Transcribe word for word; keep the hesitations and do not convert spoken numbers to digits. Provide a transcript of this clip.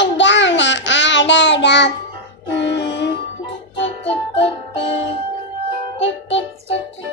McDonald had a dog. Mm.